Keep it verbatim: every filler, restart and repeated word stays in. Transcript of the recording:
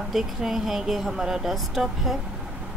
आप देख रहे हैं ये हमारा डेस्कटॉप है।